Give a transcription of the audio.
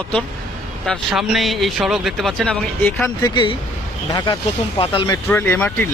চত্বর, তার সামনেই এই সড়ক দেখতে পাচ্ছেন এবং এখান থেকেই ঢাকার প্রথম পাতাল metro rail MRT.